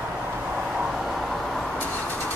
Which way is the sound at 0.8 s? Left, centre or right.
Centre.